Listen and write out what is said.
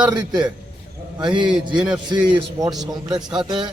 રીતે અહીં GNFC sports complex ખાતે.